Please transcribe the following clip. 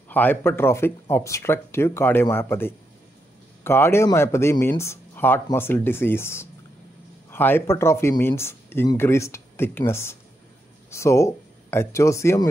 Hypertrophic obstructive cardiomyopathy. Cardiomyopathy means heart muscle disease. Hypertrophy means increased thickness. So, HOCM.